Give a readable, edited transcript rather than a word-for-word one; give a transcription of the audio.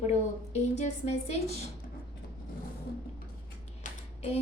ఇప్పుడు angels message.